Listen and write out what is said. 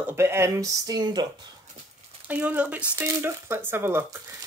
A little bit steamed up. Are you a little bit steamed up? Let's have a look.